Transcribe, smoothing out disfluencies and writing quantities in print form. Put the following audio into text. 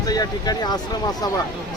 या ठिकाणी आश्रम असावा.